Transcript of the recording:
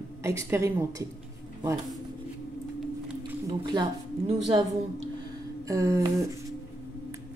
À expérimenter. Voilà. Donc là, nous avons